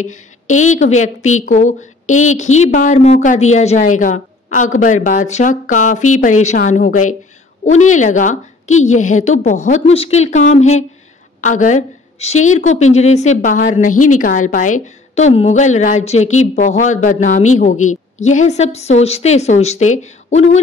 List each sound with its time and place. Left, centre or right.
0.0 s a woman's voice: left